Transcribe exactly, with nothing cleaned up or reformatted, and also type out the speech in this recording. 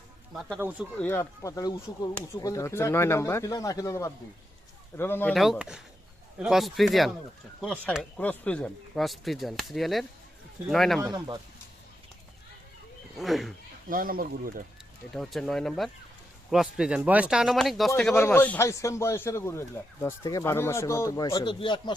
মাথাটা উঁচু, ইয়া পাতাটা উঁচু করে- উঁচু করলে খিলা, এটা হচ্ছে নয় নাম্বার। খিলালে খিলা, না খিলালে বাদ দিই। এটা হলো নয় এটাও নাম্বার। এটা খুব cross Friesian। Cross cross Friesian. Cross Friesian সিরিয়ালের নয় নাম্বার। নাম্বার, নয় নম্বর গরু এটা। এটা হচ্ছে নয় নাম্বার ক্রস ফ্রিজিয়ান। বয়সটা আনুমানিক দশ থেকে বারো মাস। ওই ভাই সেম বয়সের গরু এগুলা। দশ থেকে বারো মাসের আমি হয়তো- হয়তো মতো বয়স হবে। দুই এক মাস।